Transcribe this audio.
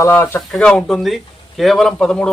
చాలా చక్కగా ఉంటుంది. కేవలం 13.